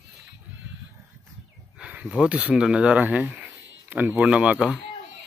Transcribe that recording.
बहुत ही सुंदर नज़ारा है अन्नपूर्णा माँ का।